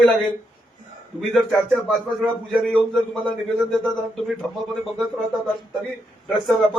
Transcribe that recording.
लागेल. तुम्ही जर चार चार पाच पाच वेळा पुजारी येऊन जर तुम्हाला निवेदन देतात आणि तुम्ही ठम्मपणे बघत राहतात आणि तरी ड्रग्सचा व्यापार.